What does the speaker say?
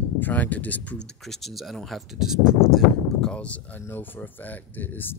Trying to disprove the Christians, I don't have to disprove them because I know for a fact that it's